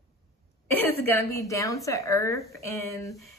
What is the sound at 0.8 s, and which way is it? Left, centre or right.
A woman's voice, centre.